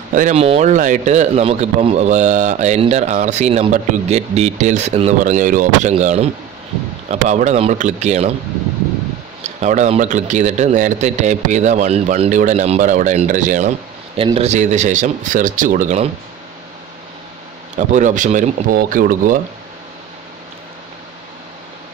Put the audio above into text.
അതിന് മുകളിലായിട്ട് നമുക്കിപ്പം "Enter RC number to get details" എന്ന് പറഞ്ഞ ഒരു ഓപ്ഷൻ കാണും. അപ്പോൾ അവിടെ നമ്മൾ ക്ലിക്ക് ചെയ്യണം. അവിടെ നമ്മൾ ക്ലിക്ക് ചെയ്തിട്ട് നേരത്തെ ടൈപ്പ് ചെയ്ത വണ്ടിയുടെ നമ്പർ അവിടെ എന്റർ ചെയ്യണം. എന്റർ ചെയ്ത ശേഷം സെർച്ച് കൊടുക്കണം. അപ്പോൾ ഒരു ഓപ്ഷൻ വരും. അപ്പോൾ ഓക്കെ കൊടുക്കുക.